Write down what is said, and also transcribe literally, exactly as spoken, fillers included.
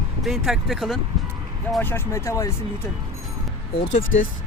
Beni takipte kalın. Yavaş yavaş M T B ailesini büyütelim. Orta vites.